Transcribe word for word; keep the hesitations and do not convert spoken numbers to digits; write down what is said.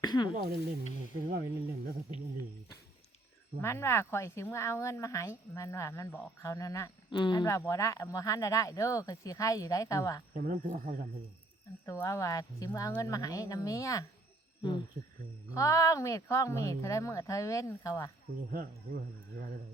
เขาเว้าเล่นๆเป็นเว้าเล่นๆแล้วก็เป็นอีหลี มันว่าข่อยสิเมื่อเอาเงินมาให้มันว่ามันบอกเขานั่นน่ะ อืม มันว่าบ่ได้บ่ทันได้ได้เด้อก็สิใครอยู่ได้เขาว่า แต่มันน้ำตัวเขาจำไป มันตัวว่าสิเมื่อเอาเงินมาให้นำเมีย อืม คิดเลย คล้องมีดคล้องมีดเท่าไรเมื่อเท่าไรเว้นเขาว่า กูยังห้ากูยังว่าได้